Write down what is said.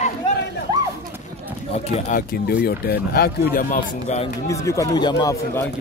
Aki ndio hiyo tena. Aki huyu jamaa afungangi. Mimi sijui kwa nini huyu jamaa afungangi.